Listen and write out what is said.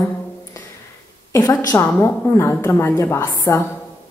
E facciamo un'altra maglia bassa.